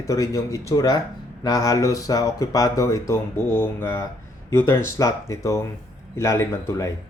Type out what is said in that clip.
Ito rin yung itsura na halos okupado itong buong U-turn slot nitong ilalim ng tulay.